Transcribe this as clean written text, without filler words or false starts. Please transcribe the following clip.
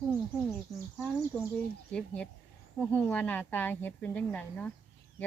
พรุ่งนี้พาลุงจงไปเก็บเห็ดบ่ฮู้ว่าหน้าตาเห็ดเป็นจังไดเนาะ